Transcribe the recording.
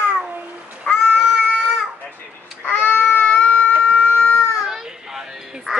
He's